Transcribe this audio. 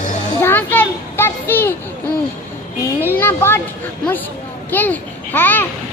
जहाँ से टैक्सी मिलना बहुत मुश्किल है।